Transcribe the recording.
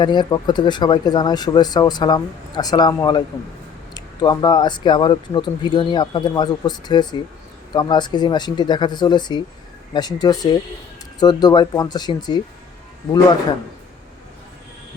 ইঞ্জিনিয়ারিংয়ের পক্ষ থেকে সবাইকে জানাই শুভেচ্ছা ও সালাম। আসসালামু আলাইকুম। তো আমরা আজকে আবার একটি নতুন ভিডিও নিয়ে আপনাদের মাঝে উপস্থিত হয়েছি। তো আমরা আজকে যে মেশিনটি দেখাতে চলেছি, মেশিনটি হচ্ছে 14 by 50 inch blower fan.